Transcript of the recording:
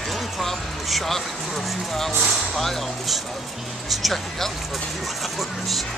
The only problem with shopping for a few hours to buy all this stuff is checking out for a few hours.